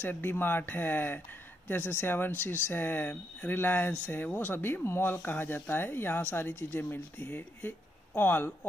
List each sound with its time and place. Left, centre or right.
0.0 s speech: left